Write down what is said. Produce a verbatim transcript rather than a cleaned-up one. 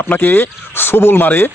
আপনাকে সবল মারে।